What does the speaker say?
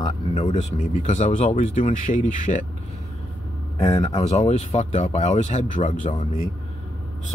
Notice me because I was always doing shady shit. And I was always fucked up. I always had drugs on me.